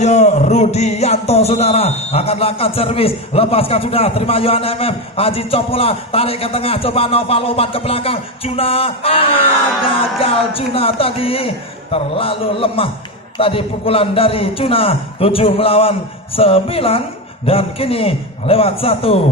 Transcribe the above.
Rudianto saudara akan lakukan servis, lepaskan sudah, terima Yohan MF, Haji Copola tarik ke tengah, coba Noval lompat ke belakang, Juna, gagal Juna tadi, terlalu lemah tadi pukulan dari Juna. 7 melawan 9 dan kini lewat 1.